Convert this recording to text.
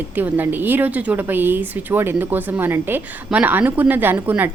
శక్తి ఉందండి. ఈ రోజు చూడబోయే ఈ స్విచ్ బోర్డ్ ఎందుకోసం అని అంటే మనం అనుకున్నది అనుకున్నట్టు.